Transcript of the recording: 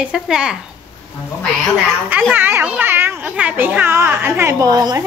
Xách ra. Của mẹ đâu? Anh hai không có ăn, anh hai bị ho, anh hai buồn, anh.